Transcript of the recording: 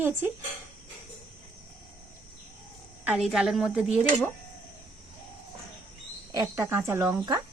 নিয়েছি। আর এই ডালের মধ্যে দিয়ে দেব একটা কাঁচা লঙ্কা।